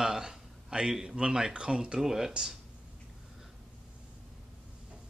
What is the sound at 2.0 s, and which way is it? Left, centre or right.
Speech, centre.